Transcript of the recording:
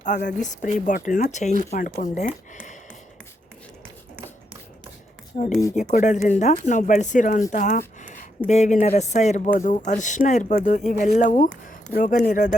ಹಾಗಾಗಿ spray ಬಾಟ್ಲನ್ನ change ಮಾಡಿಕೊಂಡೆ. ನೋಡಿ, ಹೀಗೆ ಕೊಡೋದ್ರಿಂದ ನಾವು ಬಳಸಿರೋಂತಹ ಬೇವಿನ ರಸ ಇರ್ಬೋದು, ಅರಿಶಿನ ಇರ್ಬೋದು, ಇವೆಲ್ಲವೂ ರೋಗ ನಿರೋಧಕ.